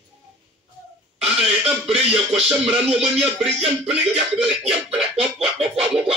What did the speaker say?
Ae, abere yɛ kɔhyɛ mmara no, wɔn ani abere, yɛmpene, yɛmpene, yɛmpene, wɔboa, wɔboa, wɔboa.